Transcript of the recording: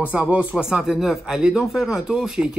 On s'en va au 69. Allez donc faire un tour chez